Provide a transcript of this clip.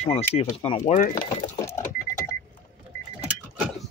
Just want to see if it's going to work.